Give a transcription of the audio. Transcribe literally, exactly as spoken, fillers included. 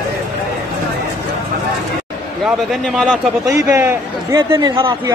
يابا ذني مالات أبو طيبة، بيت ذني الهراتيه.